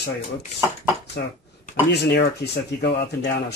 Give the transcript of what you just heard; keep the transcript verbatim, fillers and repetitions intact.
Show you. Whoops. So I'm using the arrow key, so if you go up and down, I'll